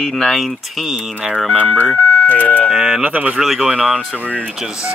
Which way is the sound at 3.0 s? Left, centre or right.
Right.